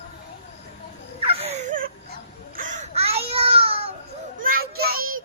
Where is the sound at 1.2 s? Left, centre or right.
Right.